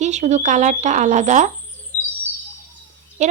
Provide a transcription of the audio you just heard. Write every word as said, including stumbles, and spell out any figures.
শুধু কালারটা আলাদা।